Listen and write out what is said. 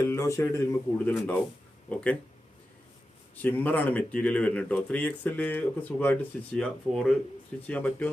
Yellow shade ഇതിന് കൂടുതലുണ്ടാവും. Okay, ഷിമ്മറാണ് material വരുന്നത് കേട്ടോ. 3XL ഒക്കെ സുഖമായിട്ട് സ്റ്റിച്ച് ചെയ്യാം. 4 സ്റ്റിച്ച് ചെയ്യാൻ പറ്റുമോ?